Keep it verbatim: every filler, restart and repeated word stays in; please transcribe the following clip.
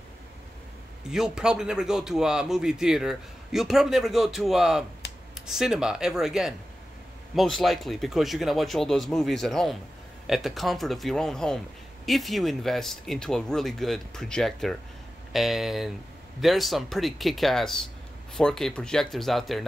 You'll probably never go to a movie theater. You'll probably never go to a cinema ever again. Most likely, because you're gonna watch all those movies at home, at the comfort of your own home, if you invest into a really good projector. And there's some pretty kick-ass four K projectors out there.